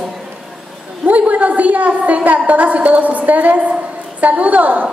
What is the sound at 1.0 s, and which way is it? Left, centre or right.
A woman's voice, right.